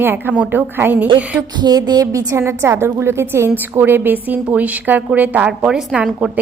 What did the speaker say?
একা মোটেও খাইনি। একটু খেয়ে দিয়ে বিছানার চাদরগুলোকে চেঞ্জ করে বেসিন পরিষ্কার করে তারপরে স্নান করতে।